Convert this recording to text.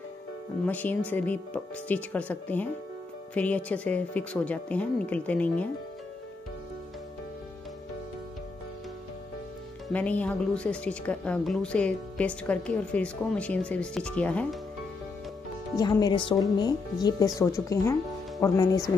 Machine से भी stitch कर सकते हैं, फिर ये अच्छे से फिक्स हो जाते हैं, निकलते नहीं हैं। मैंने यहाँ ग्लू से पेस्ट करके और फिर इसको मशीन से भी स्टिच किया है। यहाँ मेरे स्टोल में ये पेस्ट हो चुके हैं और मैंने इसमें